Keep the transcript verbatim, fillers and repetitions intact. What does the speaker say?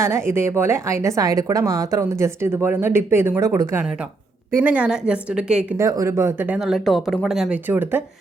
ഞാൻ ഇതേപോലെ അതിന്റെ സൈഡിൽ കൂടെ മാത്രം ഒന്ന് ജസ്റ്റ് ഇതുപോലെ ഒന്ന് ഡിപ്പ് ചെയ്തും കൂടെ കൊടുക്കുകയാണ് കേട്ടോ. പിന്നെ ഞാൻ ജസ്റ്റ് ഒരു കേക്കിന്റെ ഒരു ബർത്ത്ഡേ എന്നുള്ള ടോപ്പറും കൂടെ ഞാൻ വെച്ച് കൊടുത്ത്.